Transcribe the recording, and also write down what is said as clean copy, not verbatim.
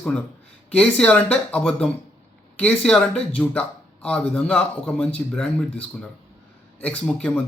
కేసీఆర్ అంటే అబద్ధం, కేసీఆర్ అంటే జూటా. ఆ విధంగా ఒక మంచి బ్రాండ్ మీరు తీసుకున్నారు. ఎక్స్ ముఖ్యమంత్రి.